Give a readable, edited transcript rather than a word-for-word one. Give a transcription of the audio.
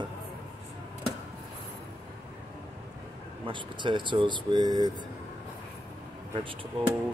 Mashed potatoes with vegetables.